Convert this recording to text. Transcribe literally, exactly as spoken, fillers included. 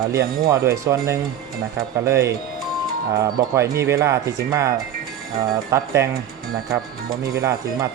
เลี้ยงงัวด้วยส่วนหนึ่งนะครับก็เลย บ่ค่อยมีเวลาที่สิมา ตัดแต่งนะครับบ่มีเวลาที่มา